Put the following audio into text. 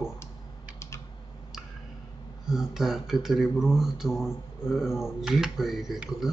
Так, это ребро, то G по Y, да?